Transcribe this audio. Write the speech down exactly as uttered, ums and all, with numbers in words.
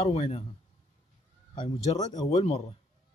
رويناها، هاي مجرد أول مرة.